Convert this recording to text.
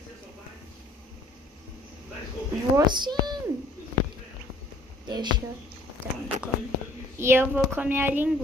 Vou sim. Deixa eu então comer. E eu vou comer a linguiça.